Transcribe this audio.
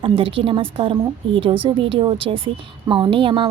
అందరికీ నమస్కారము. ఈరోజు వీడియో వచ్చేసి మౌని.